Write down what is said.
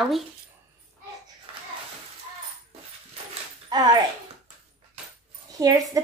We? All right. Here's the